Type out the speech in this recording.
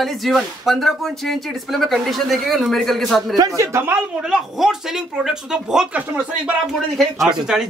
G1 15.6 इंची display में condition देखिएगा न्यूमेरिकल के साथ में। फ्रेंड्स ये धमाल मॉडल है, hot selling products होते हैं, बहुत कस्टमर। सर एक बार आप मॉडल दिखाइए। 840।